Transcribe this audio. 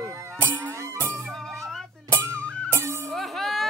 ओहो।